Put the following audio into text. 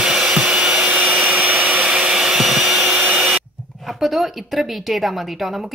അപ്പോൾ ഇത്ര ബീറ്റ് ചെയ്താൽ മതി കേട്ടോ. നമുക്ക്.